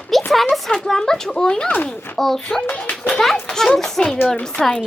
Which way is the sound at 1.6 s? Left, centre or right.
Left.